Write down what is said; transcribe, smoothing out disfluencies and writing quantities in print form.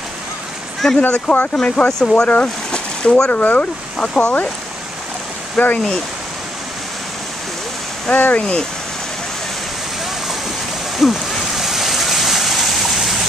Here comes another car coming across the water road, I'll call it. Very neat. Very neat.